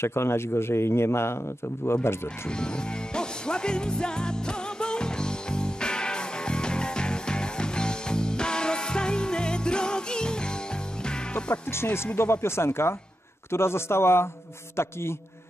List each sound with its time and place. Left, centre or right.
0.0 s a man's voice: left
2.6 s music: centre
11.7 s a man's voice: left